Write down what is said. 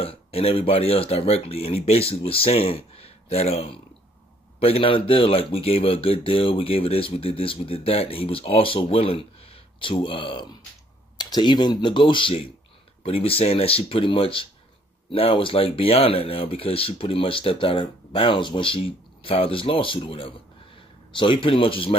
and everybody else directly, and he basically was saying that breaking down the deal, like we gave her a good deal, we gave her this, we did this, we did that, and he was also willing to even negotiate. But he was saying that she pretty much now is like beyond that now because she pretty much stepped out of bounds when she filed this lawsuit or whatever. So he pretty much was mad.